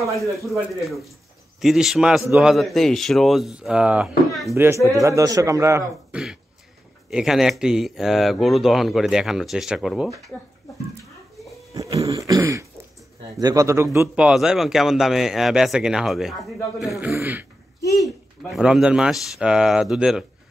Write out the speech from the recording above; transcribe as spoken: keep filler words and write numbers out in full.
তিরিশ মার্চ দু হাজার তেইশ রোজ বৃহস্পতিবার। দর্শক, আমরা এখানে একটি গরু দহন করে দেখানোর চেষ্টা করব যে কতটুকু দুধ পাওয়া যায় এবং কেমন দামে বেচা কিনা হবে। রমজান মাস, দুধের।